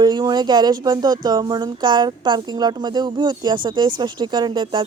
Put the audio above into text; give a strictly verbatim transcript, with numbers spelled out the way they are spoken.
होळीमुळे garage बंद होतं म्हणून कार पार्किंग लॉटमध्ये उभी होती, असं ते स्पष्टीकरण देतात.